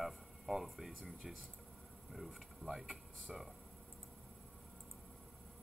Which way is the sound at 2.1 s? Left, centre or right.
Centre.